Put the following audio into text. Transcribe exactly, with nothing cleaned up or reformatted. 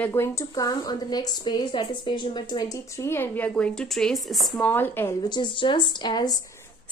We are going to come on the next page, that is page number twenty-three, and we are going to trace small l, which is just as